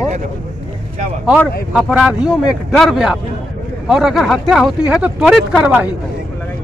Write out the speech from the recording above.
और अपराधियों में एक डर व्याप्त हो और अगर हत्या होती है तो त्वरित कार्रवाई हो।